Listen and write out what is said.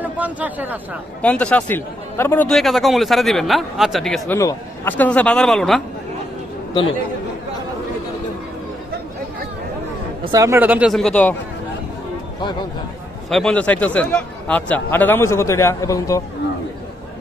50 আসিল, তারপরে 2-1 হাজার কম হলে ছাড়ে দিবেন না? আচ্ছা ঠিক আছে, ধন্যবাদ। আজকে চাচা বাজার ভালো না? ধন্যবাদ। আচ্ছা, আপনার এটা দাম চাইছেন কত? 6.50 চাইতেছেন। আচ্ছা, আটা দাম হয়েছে কত এটা এ পর্যন্ত?